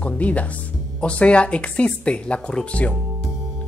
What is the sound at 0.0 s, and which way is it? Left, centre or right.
Speech, left.